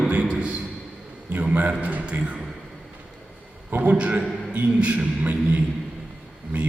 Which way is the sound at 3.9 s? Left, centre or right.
Right.